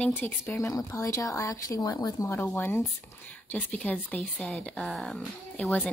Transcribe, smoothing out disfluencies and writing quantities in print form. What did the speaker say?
To experiment with polygel, I actually went with Modelones just because they said it wasn't